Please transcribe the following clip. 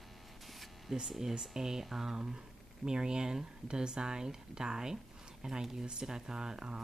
This is a Marianne designed die, and I used it. I thought